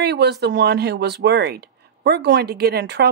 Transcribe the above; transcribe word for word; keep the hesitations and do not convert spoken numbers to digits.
Was the one who was worried. "We're going to get in trouble.